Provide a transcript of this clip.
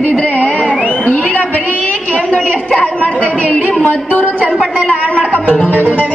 ಇದ್ರೆ ಈಗ ಬರೀ ಕೇಮ್ ದೊಡ್ಡಿ ಅಷ್ಟೇ ಹಾಳು ಮಾಡ್ತಾ ಇದೀಯ, ಇಡೀ ಮದ್ದೂರು ಚನ್ನಪಟ್ಟಣ ಎಲ್ಲ ಹಾಳು ಮಾಡ್ಕೊಂಡ್.